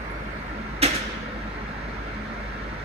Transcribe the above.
(no speech)